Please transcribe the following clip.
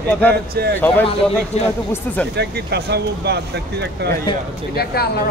কথা সবাই কথা শুনে হয়তো বুঝতেছেন। এটা কি তাসাউফ বা আধ্যাত্মিক একটা ইয়ে হচ্ছে? এটা একটা আল্লাহর।